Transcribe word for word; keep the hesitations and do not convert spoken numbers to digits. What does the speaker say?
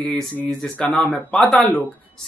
गई सीरीज जिसका नाम है पाताल लोक।